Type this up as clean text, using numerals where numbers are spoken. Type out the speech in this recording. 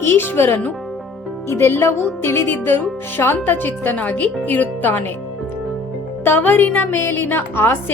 ಈಶ್ವರನು ಇದೆಲ್ಲವೂ ತಿಳಿದಿದ್ದರೂ ಶಾಂತಚಿತ್ತನಾಗಿ ಇರುತ್ತಾನೆ. ತವರಿನ ಮೇಲಿನ ಆಸೆ.